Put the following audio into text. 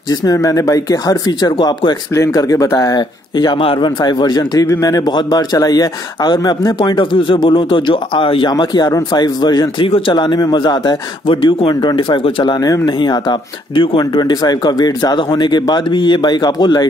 जिसमें मैंने बाइक के हर फीचर को आपको एक्सप्लेन करके बताया है। Yamaha R15 version 3 भी मैंने बहुत बार चलाई है। अगर मैं अपने point of view से बोलूं तो जो यामाहा की R15 version 3 को चलाने में मजा आता है वो ड्यूक 125 को चलाने में नहीं आता। ड्यूक 125 का वेट ज्यादा होने के बाद भी ये बाइक आपको लाइट